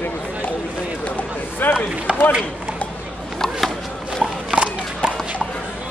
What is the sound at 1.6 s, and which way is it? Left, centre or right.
Chop, left.